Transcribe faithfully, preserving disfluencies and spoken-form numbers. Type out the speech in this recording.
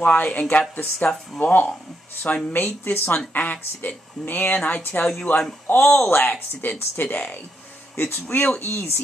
And got the stuff wrong. So I made this on accident. Man, I tell you, I'm all accidents today. It's real easy.